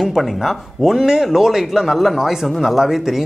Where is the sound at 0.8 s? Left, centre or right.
Centre.